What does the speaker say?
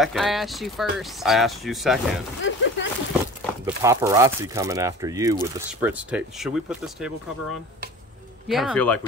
I asked you first. I asked you second. The paparazzi coming after you with the spritz table. Should we put this table cover on? Yeah. I feel like we